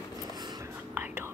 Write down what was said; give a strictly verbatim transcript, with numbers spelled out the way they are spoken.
I don't.